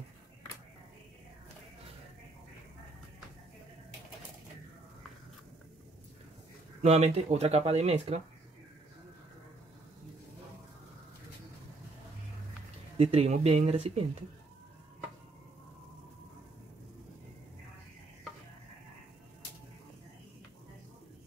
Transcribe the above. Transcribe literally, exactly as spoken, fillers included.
Nuevamente otra capa de mezcla. Distribuimos bien el recipiente.